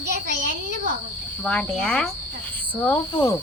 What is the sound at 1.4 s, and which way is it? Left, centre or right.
Cricket, centre.